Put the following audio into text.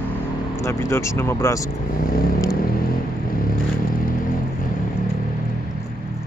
Na widocznym obrazku.